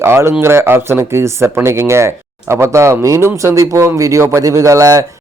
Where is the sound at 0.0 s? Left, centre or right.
Right.